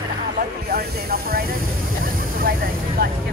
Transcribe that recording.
Are locally owned and operated, and this is the way they do like to give.